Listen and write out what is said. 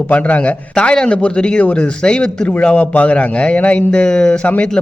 பண்ணுறாங்க. தாய்லாந்தை பொறுத்த வரைக்கும் இது ஒரு சைவ திருவிழாவாக பார்க்குறாங்க. ஏன்னா இந்த சமயத்தில்.